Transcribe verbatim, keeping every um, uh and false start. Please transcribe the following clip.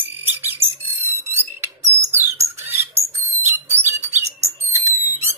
(no speech)